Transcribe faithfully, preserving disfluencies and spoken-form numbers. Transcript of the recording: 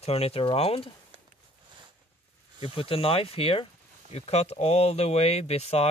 Turn it around. You put the knife here. You cut all the way beside.